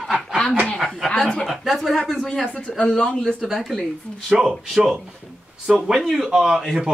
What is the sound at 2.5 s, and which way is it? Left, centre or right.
Speech, centre.